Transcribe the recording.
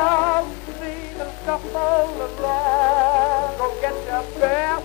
Lean and shuffle along. Go get your best.